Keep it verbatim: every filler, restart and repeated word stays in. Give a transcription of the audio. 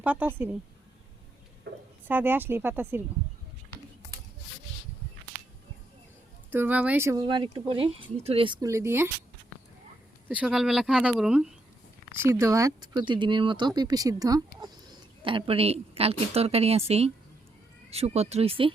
পাতা ছিঁড়ে, ছাদে আসলেই পাতা ছিঁড়ব। তোর বাবা এসে বাবার একটু পরে ভিতরে স্কুলে দিয়ে। তো সকালবেলা খাওয়া দাওয়া করুম সিদ্ধ ভাত, প্রতিদিনের মতো পেঁপে সিদ্ধ, তারপরে কালকের তরকারি আছে, সুকত রইছে।